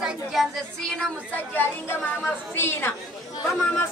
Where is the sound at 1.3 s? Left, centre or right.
Left.